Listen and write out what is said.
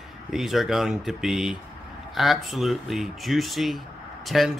These are going to be absolutely juicy, tender.